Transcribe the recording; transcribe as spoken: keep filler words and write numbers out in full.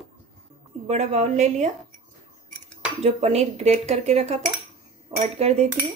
बड़ा बाउल ले लिया, जो पनीर ग्रेट करके रखा था वो ऐड कर देती हूँ।